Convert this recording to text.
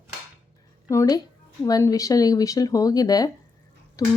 ನೋಡಿ, ಒಂದು ವಿಷಲ್, ಈಗ ವಿಷಲ್ ಹೋಗಿದೆ. ತುಂಬ.